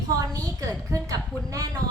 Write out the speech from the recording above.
พรนี้เกิดขึ้นกับคุณแน่นอน